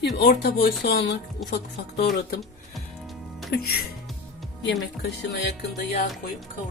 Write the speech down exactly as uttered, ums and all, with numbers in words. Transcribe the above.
Bir orta boy soğanı ufak ufak doğradım. üç yemek kaşığına yakında yağ koyup kavurdum.